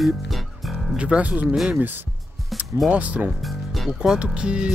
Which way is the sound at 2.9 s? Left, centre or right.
Right.